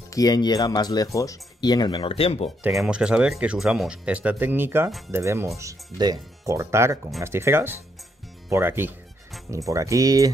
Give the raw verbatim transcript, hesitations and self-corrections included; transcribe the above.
quién llega más lejos y en el menor tiempo. Tenemos que saber que si usamos esta técnica debemos de cortar con unas tijeras por aquí, ni por aquí,